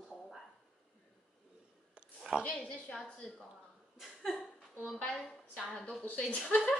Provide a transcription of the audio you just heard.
头来。好。我觉得也是需要志工啊。我们班小孩很多不睡觉。